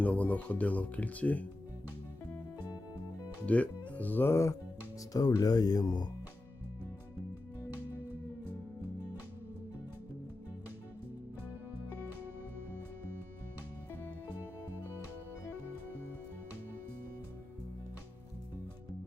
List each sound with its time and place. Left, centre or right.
0.0 s speech: centre
3.4 s speech: centre
5.1 s speech: left